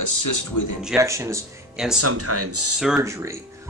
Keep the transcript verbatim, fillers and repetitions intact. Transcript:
Assist with injections and sometimes surgery.